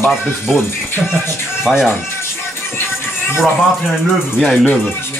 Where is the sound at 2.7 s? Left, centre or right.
Left.